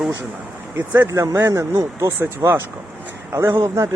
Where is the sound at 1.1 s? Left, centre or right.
Right.